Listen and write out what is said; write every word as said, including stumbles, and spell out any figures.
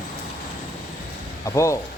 അപ്പോൾ.